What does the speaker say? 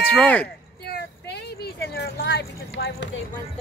That's right. They're babies and they're alive because why would they want